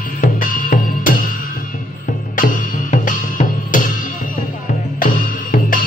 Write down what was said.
(no speech)